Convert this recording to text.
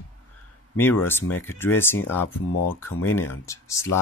Mirrors make dressing up more convenient.